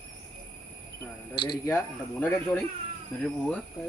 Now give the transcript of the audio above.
ആ, രണ്ടടി അടിക്കുക, രണ്ട് മൂന്നടി അടിച്ചോളി. എന്നിട്ട് പൂവ്.